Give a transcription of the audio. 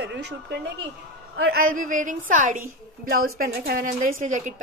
कर रही हूँ शूट करने की, और I will be wearing sari, blouse पहन रखा है मैंने अंदर, इसलिए जैकेट।